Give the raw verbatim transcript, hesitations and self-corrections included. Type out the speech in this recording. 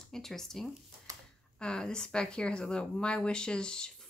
Interesting. Uh, this back here has a little My Wishes.